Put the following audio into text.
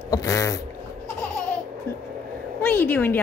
Oh, what are you doing down?